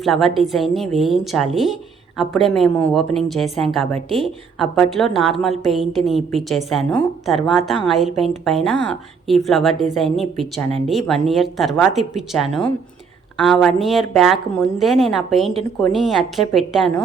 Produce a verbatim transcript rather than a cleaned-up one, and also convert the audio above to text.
Flower డిజైన్ని వేయించాలి. అప్పుడే మేము ఓపెనింగ్ చేసాం కాబట్టి అప్పట్లో నార్మల్ పెయింట్ని ఇప్పించేసాను. తర్వాత ఆయిల్ పెయింట్ పైన ఈ ఫ్లవర్ డిజైన్ని ఇప్పించానండి. వన్ ఇయర్ తర్వాత ఇప్పించాను. ఆ one year back ముందే నేను ఆ పెయింట్ని కొని అట్లే పెట్టాను.